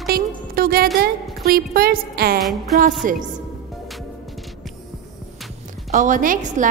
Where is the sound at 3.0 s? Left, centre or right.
Right.